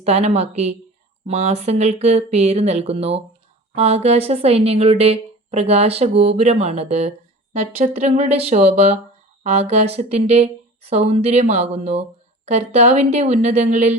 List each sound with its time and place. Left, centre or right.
0.0 s a woman's voice: right